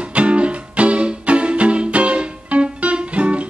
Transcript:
(no speech)